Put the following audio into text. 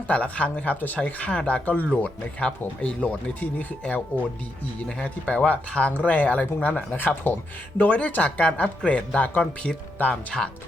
แต่ละครั้งนะครับจะใช้ค่า Dragon Lode นะครับผมไอ้ lode ในที่นี้คือ LODE นะฮะที่แปลว่าทางแร่อะไรพวกนั้นนะครับผมโดยได้จากการอัปเกรด Dragon Pit ตามฉาก